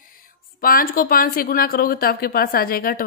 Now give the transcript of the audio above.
5 को 5 से गुना करोगे तो आपके पास आ जाएगा।